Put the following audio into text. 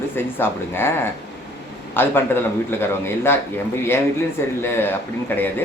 செஞ்சு சாப்பிடுங்க. அது பண்ணுறதில்ல நம்ம வீட்டில் இருக்கிறவங்க எல்லாம். என் வீட்லேயும் சரியில்லை அப்படின்னு கிடையாது.